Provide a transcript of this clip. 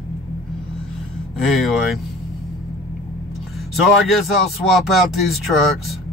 Anyway, so I guess I'll swap out these trucks.